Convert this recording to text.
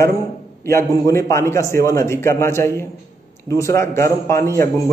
गर्म या गुनगुने पानी का सेवन अधिक करना चाहिए। दूसरा, गर्म पानी या गुनगुने।